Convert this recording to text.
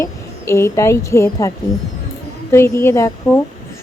এইটাই খেয়ে থাকি। তো এইদিকে দেখো।